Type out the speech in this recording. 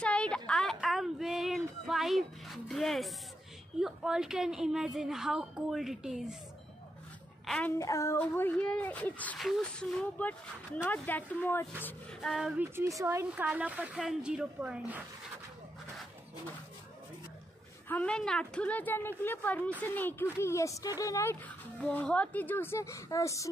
Side I am wearing 5 dress. You all can imagine how cold it is. And over here it's too snow, but not that much, which we saw in Kalapatthar and 0 Point. हमें नाथुला जाने के लिए permission नहीं, क्योंकि yesterday night बहुत ही जोर से।